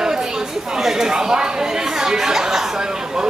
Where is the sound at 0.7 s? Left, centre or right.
Centre.